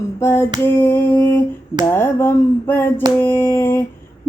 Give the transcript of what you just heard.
பஜே பவம் பஜே.